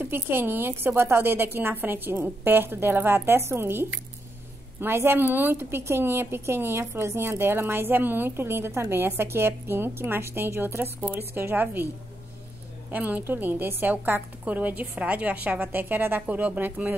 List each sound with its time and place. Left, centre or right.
0.0 s a woman's voice: right
12.9 s a woman's voice: right